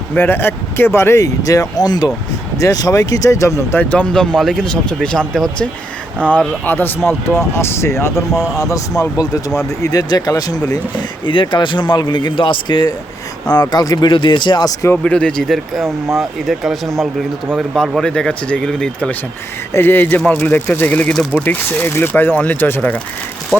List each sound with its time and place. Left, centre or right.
0.1 s speech: left
1.2 s speech: left
2.6 s speech: left
3.8 s speech: centre
6.7 s speech: left
9.0 s speech: left
11.5 s speech: left
13.5 s speech: left
15.0 s speech: centre
15.5 s speech: centre
19.7 s speech: left